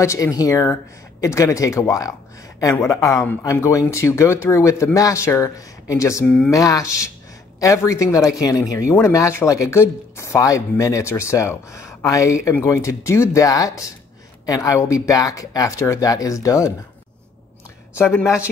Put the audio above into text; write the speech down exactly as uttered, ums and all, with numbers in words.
Much in here, it's gonna take a while. And what um, I'm going to go through with the masher and just mash everything that I can in here. You wanna mash for like a good five minutes or so. I am going to do that, and I will be back after that is done. So I've been mashing.